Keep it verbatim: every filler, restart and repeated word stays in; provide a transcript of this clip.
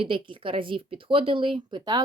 Декілька разів підходили, питали.